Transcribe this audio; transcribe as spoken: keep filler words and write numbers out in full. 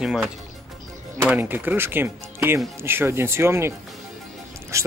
Снимать маленькой крышки. И еще один съемник.